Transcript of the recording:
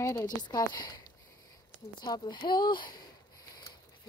Alright, I just got to the top of the hill.